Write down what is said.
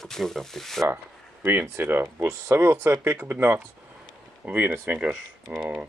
Kilogramu. Tā, viens ir būs savilcē piekabināts, un vienu es vienkārši, nu,